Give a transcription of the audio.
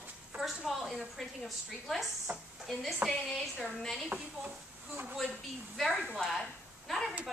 First of all, in the printing of street lists. In this day and age, there are many people who would be very glad, not everybody.